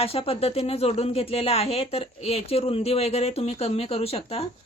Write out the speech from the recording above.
अशा पद्धतीने जोडून घेतलेला आहे. तर याची रुंदी वगैरे तुम्ही कमी करू शकता.